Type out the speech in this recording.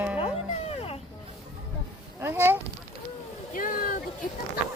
응, 해. 야, 너 개 탔다.